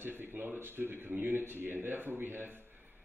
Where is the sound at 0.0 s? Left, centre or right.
Right.